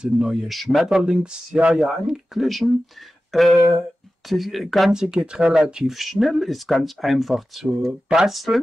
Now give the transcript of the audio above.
Neue Schmetterlingsserie angeglichen. Das Ganze geht relativ schnell, ist ganz einfach zu basteln.